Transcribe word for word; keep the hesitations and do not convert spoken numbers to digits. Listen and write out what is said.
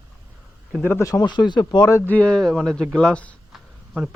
কিন্তু এটাতে সমস্যা হয়েছে পরে যে মানে যে গ্লাস মানে।